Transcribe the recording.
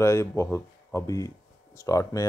है, ये बहुत अभी स्टार्ट में है।